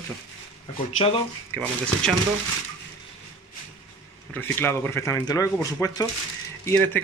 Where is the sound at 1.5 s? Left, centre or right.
Centre.